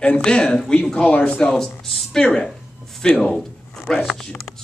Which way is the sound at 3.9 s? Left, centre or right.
Centre.